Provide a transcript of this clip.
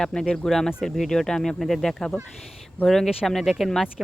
আপনাদের গুড়া মাছের ভিডিওটা আমি আপনাদের দেখাবো। ভৈরঙ্গের সামনে দেখেন মাছ।